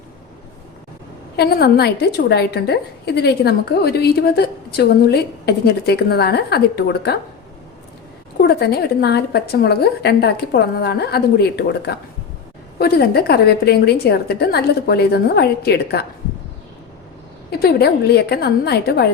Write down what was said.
എണ്ണ നന്നായിട്ട് ചൂടായിട്ടുണ്ട്. ഇതിലേക്ക് നമുക്ക് ഒരു 20 ചുവന്നുള്ളി അരിഞ്ഞെടുത്തേക്കുന്നതാണ്, അതിട്ട് കൊടുക്കാം. കൂടെ തന്നെ ഒരു 4 പച്ചമുളക് രണ്ടാക്കി പൊളന്നതാണ്, അതും കൂടി ഇട്ട് കൊടുക്കാം. ഒരു തണ്ട് കറിവേപ്പിലയും കൂടിയും ചേർത്തിട്ട് നല്ലതുപോലെ ഇതൊന്ന് വഴറ്റിയെടുക്കാം. ഇപ്പോൾ ഇവിടെ ഉള്ളിയൊക്കെ നന്നായിട്ട്